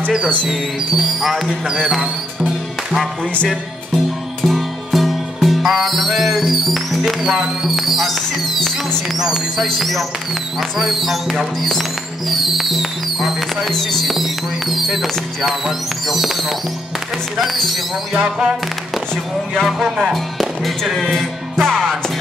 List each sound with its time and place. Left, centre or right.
0.5 s speech: centre
3.4 s music: centre
7.6 s speech: centre
9.2 s speech: centre
9.8 s speech: centre
18.1 s speech: centre
19.6 s speech: centre
21.6 s music: centre